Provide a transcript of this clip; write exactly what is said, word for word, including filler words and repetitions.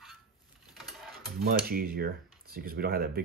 Much easier, see, because we don't have that big